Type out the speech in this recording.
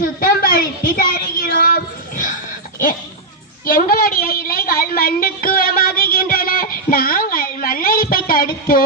சுத்தப்படுத்தி தருகிறோம். எங்களுடைய இலைகள் மண்ணுக்கு உரமாகுகின்றன. நாங்கள் மண்ணரிப்பை தடுத்து.